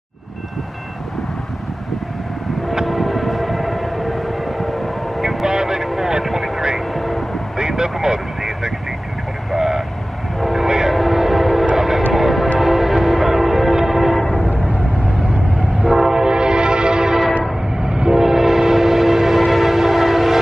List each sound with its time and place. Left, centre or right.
2.9 s vehicle: centre
5.5 s vehicle: centre
6.2 s vehicle: centre
7.5 s vehicle: right
10.4 s train horn: centre
10.9 s train: centre
12.5 s change ringing: centre
15.9 s train horn: centre
17.8 s train: right
18.2 s train: centre